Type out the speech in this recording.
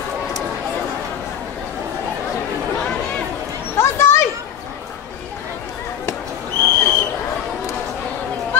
Selesai.